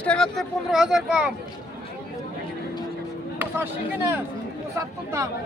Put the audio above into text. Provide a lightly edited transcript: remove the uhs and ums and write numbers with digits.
টাকাতে 15,000 কম, 85 কিনা 75 দাম।